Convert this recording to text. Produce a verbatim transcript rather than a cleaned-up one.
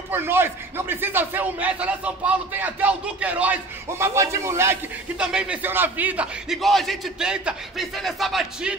Por nós, não precisa ser o Messi, olha São Paulo, tem até o Du Queiroz, o mapa de moleque que também venceu na vida, igual a gente tenta vencer nessa batida.